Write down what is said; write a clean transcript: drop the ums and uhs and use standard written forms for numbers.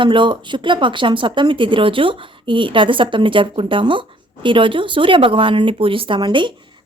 శుక్లపక్షం సప్తమి తిథి రోజు ఈ రథసప్తమిని జరుపుకుంటాము. ఈరోజు సూర్య భగవాను పూజిస్తామండి.